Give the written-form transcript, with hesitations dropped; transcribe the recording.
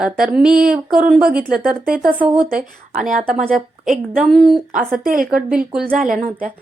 तर मी करून बघितलं तर ते तसं होतंय. आणि आता माझ्या एकदम असं तेलकट बिलकुल झाल्या नव्हत्या.